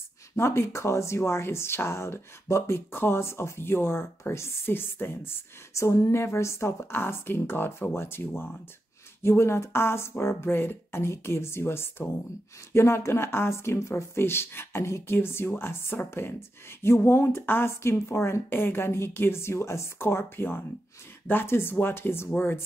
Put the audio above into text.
Not because you are his child, but because of your persistence. So never stop asking God for what you want. You will not ask for a bread and he gives you a stone. You're not going to ask him for fish and he gives you a serpent. You won't ask him for an egg and he gives you a scorpion. That is what his word